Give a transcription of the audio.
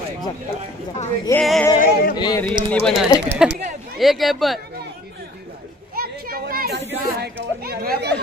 ये रील नहीं बनाने का. एक है.